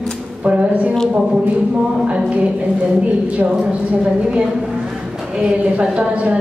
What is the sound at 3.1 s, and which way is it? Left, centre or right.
A woman's voice, right.